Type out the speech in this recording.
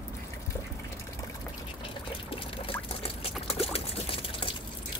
(no speech)